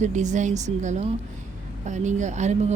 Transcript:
டிசைன்ஸுங்களும் நீங்கள் அறிமுகம்.